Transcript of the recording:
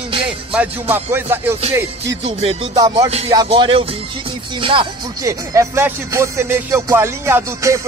Ninguém, mas de uma coisa eu sei, que do medo da morte agora eu vim te ensinar. Porque é Flash, você mexeu com a linha do tempo.